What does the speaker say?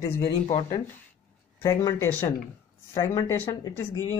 It is very important. Fragmentation. Fragmentation, it is giving.